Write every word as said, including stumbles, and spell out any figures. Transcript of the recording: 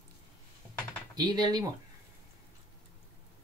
y del limón.